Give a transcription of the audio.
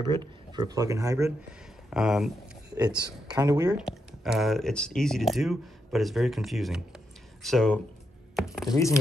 Hybrid, for a plug-in hybrid. It's kind of weird. It's easy to do, but it's very confusing. So the reason